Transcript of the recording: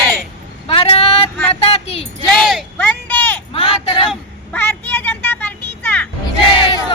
भारत माता की जय. वंदे मातरम. भारतीय जनता पार्टीचा जय.